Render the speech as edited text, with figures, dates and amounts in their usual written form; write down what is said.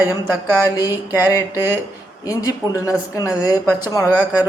தக்காளி, கேரட்டு, இஞ்சி பூண்டு நசுக்குனது, பச்சை மிளகா,